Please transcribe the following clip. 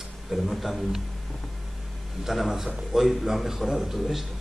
Pero no tan avanzado. Hoy lo han mejorado todo esto.